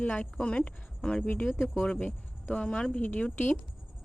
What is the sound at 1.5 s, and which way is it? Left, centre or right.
Speech, centre.